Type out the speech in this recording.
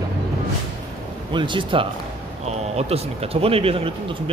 오늘 지스타 어떻습니까? 저번에 비해서 그래도 좀 더 준비.